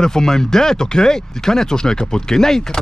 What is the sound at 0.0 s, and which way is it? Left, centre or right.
Speech, centre.